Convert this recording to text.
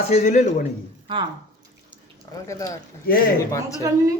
শেষ হলে নেবো নাকি? হ্যাঁ। আমাকে দাও একটা। এ। পাচ্ছে। জানি।